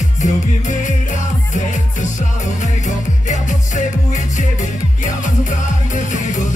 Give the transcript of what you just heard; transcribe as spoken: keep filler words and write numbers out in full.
Zrobimy razem coś szalonego. Ja potrzebuję ciebie, ja bardzo pragnę tego.